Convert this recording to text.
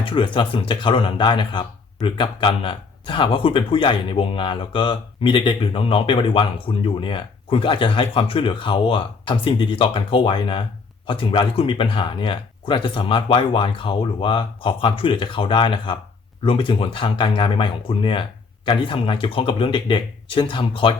ช่วยเหลือสนับสนุนจากเขาเหล่านั้นได้นะครับ หรือกลับกันนะถ้าหากว่าคุณเป็นผู้ใหญ่ในวงงาน แล้วก็มีเด็กๆ หรือน้องๆเป็นบริวารของคุณอยู่เนี่ย คุณก็อาจจะให้ความช่วยเหลือเขาอะทำสิ่งดีๆต่อกันเข้าไว้นะพอถึงเวลาที่คุณมีปัญหาเนี่ย คุณอาจจะสามารถไหว้วานเขาหรือว่าขอความช่วยเหลือจากเขาได้นะครับ รวมไปถึงหนทางการงานใหม่ๆของคุณเนี่ย การที่ทำงานเกี่ยวข้องกับเรื่องเด็กๆ เช่นทำคอร์ส